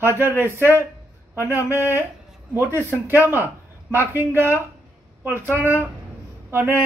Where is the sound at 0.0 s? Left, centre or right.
Right.